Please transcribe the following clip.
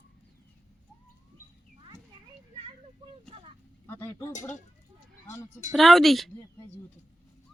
आता हे टोपडं. राहू दे. पाहिजे होतं.